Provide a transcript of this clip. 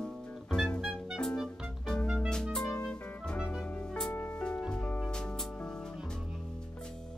(no speech)